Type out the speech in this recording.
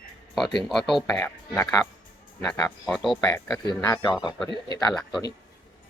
พอถึง auto 8นะครับ auto 8ก็คือหน้าจอของตัวนี้ด้านหลังตัวนี้